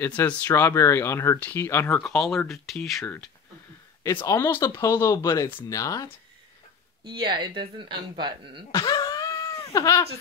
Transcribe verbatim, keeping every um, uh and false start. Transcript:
It says strawberry on her t on her collared t-shirt. It's almost a polo, but it's not. Yeah, it doesn't unbutton. Just